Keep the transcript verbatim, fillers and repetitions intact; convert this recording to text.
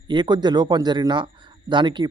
ఏ కొద్ది లోపం జరిగినా దానికి.